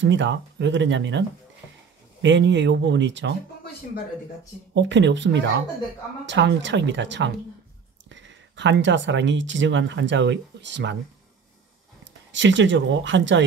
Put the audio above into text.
습니다. 왜 그러냐면은 맨 위에 이 부분 있죠. 옥편이 없습니다. 창입니다. 창. 한자 사랑이 지정한 한자이지만 실질적으로 한자의